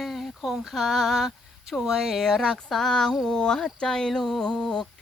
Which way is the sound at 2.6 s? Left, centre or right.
Centre.